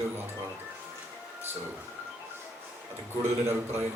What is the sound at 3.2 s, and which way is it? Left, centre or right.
Speech, right.